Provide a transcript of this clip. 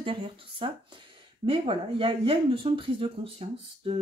Derrière tout ça. Mais voilà, il y a une notion de prise de conscience,